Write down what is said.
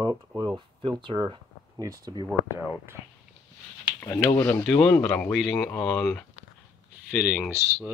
Oil filter needs to be worked out. I know what I'm doing, but I'm waiting on fittings.